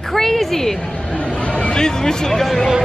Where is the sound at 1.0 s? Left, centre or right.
Left.